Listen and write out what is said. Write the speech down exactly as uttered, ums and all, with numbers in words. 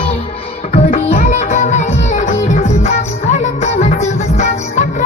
കൊതിയലെ കമലിളകിടും സുത്ത.